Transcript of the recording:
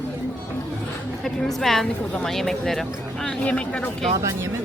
Hepimiz beğendik o zaman yemekleri. Yemekler okey. Daha ben yemedim.